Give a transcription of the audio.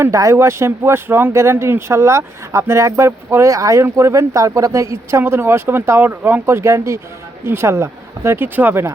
Dye wash, shampoo wash, রং guarantee ইনশাল্লাহ। আপনারা একবার পরে আয়রন করবেন, তারপর আপনার ইচ্ছা মতন ওয়াশ করবেন, তাও রং কস গ্যারান্টি ইনশাল্লাহ, আপনার কিচ্ছু হবে না।